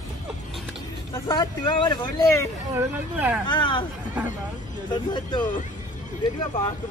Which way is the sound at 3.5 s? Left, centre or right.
Centre.